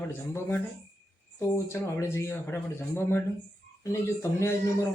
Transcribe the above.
જમવા માટે. તો ચલો, આપણે જઈએ ફટાફટ જમવા માટે. અને જો તમને આજનો મારો